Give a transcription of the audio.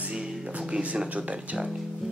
Avuga izina Jordan cyane.